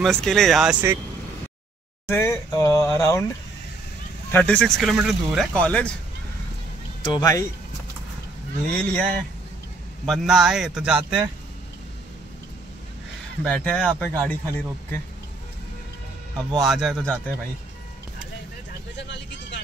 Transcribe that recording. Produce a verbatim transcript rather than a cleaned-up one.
के लिए यहाँ से से around thirty six kilometre दूर है कॉलेज। तो भाई ले लिया है, बंदा आए तो जाते हैं। बैठे हैं यहाँ पे गाड़ी खाली रोक के, अब वो आ जाए तो जाते हैं भाई।